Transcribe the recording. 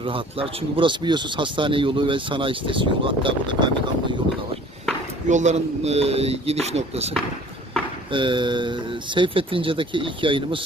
Rahatlar. Çünkü burası biliyorsunuz hastane yolu ve sanayi sitesi yolu. Hatta burada kaymakamlığın yolu da var. Yolların gidiş noktası. Seyfettin İnce'deki ilk yayınımız.